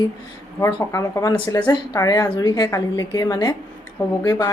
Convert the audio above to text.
ঘৰত সকাম অকণমান আছিলে যে, তাৰে আজৰি সেই কালিলৈকে মানে হ'বগৈ পৰা।